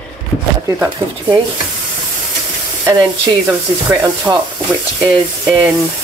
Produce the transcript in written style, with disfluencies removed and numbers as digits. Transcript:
That'll be about 50p. And then cheese obviously is great on top, which is in